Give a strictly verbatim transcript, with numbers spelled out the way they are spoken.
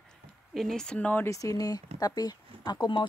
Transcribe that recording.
Ini snow di sini, tapi aku mau.